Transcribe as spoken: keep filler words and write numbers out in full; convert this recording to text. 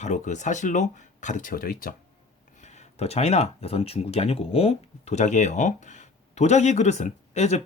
바로 그 사실로 가득 채워져 있죠. The china, 여선 중국이 아니고 도자기예요. 도자기 그릇은 is.